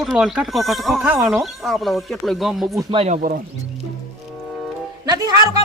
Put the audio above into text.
રોટલો અને કટકો કટકો ખાવાનો. આપણો કેટલો ગામમાં બૂથ માર્યો પરો. નથી સારું.